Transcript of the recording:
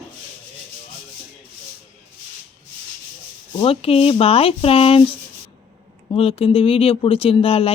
Okay, bye friends. உங்களுக்கு இந்த video பிடிச்சிருந்தா.